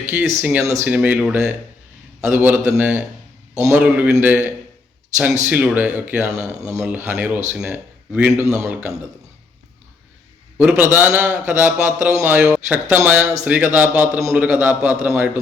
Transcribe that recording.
Lucky Singh എന്ന സിനിമയിലൂടെ, അതുപോലെ തന്നെ ഒമർ ലുലുവിന്റെ ചങ്സിലൂടെ ഒക്കെയാണ് നമ്മൾ ഹണി റോസിനെ വീണ്ടും നമ്മൾ കണ്ടത്. ഒരു പ്രധാന കഥാപാത്രവുമായോ ശക്തമായ സ്ത്രീ കഥാപാത്രമുള്ളൊരു കഥാപാത്രമായിട്ടോ.